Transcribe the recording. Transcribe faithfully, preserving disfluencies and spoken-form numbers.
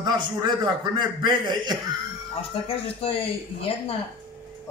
Daš u redu, ako ne, begaj. A šta kažeš, to je jedna.